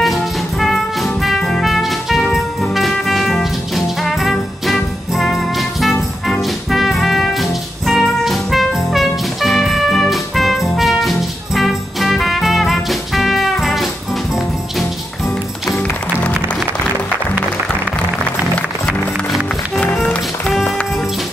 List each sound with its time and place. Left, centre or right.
0.0 s music: centre
20.0 s music: left